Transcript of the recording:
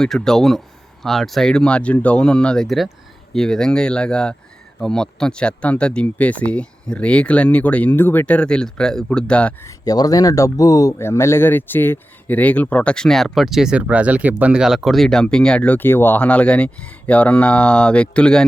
ఇటు డౌను, ఆ side margin down ఉన్న దగ్గర ఈ విధంగా ఇలాగా మొత్తం చెత్త అంతా దింపేసి రేకులన్నీ కూడా ఎందుకు పెట్టారో తెలియదు. ఇప్పుడు ఎవరిదైనా డబ్బు ఎమ్మెల్యే గారు ఇచ్చి ఈ రేకులు ప్రొటెక్షన్ ఏర్పాటు చేశారు, ప్రజలకి ఇబ్బంది కలగకూడదు. ఈ డంపింగ్ యార్డ్లోకి వాహనాలు కానీ ఎవరన్నా వ్యక్తులు కానీ.